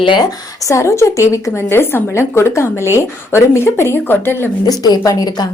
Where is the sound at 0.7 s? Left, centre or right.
Left.